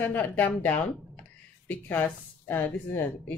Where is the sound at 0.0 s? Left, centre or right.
Left.